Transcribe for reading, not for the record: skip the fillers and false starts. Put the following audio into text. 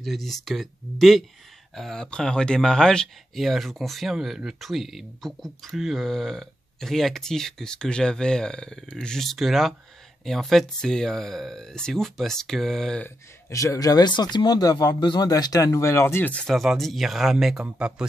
Le disque D après un redémarrage, et je vous confirme, le tout est beaucoup plus réactif que ce que j'avais jusque-là. Et en fait, c'est ouf parce que j'avais le sentiment d'avoir besoin d'acheter un nouvel ordi parce que cet ordi, il ramait comme pas possible.